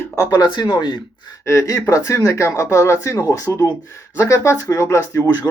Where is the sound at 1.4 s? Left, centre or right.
Left.